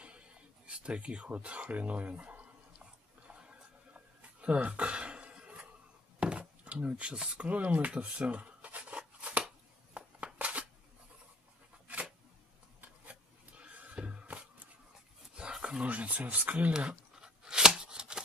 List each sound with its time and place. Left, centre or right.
0.7 s speech: right
3.3 s a sound: centre
12.8 s a sound: right
15.3 s dog: centre
15.8 s speech: right
16.7 s chopping: centre